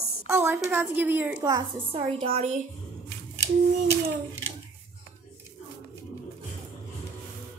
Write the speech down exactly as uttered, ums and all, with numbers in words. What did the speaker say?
Oh, I forgot to give you your glasses. Sorry, Dottie. Yeah.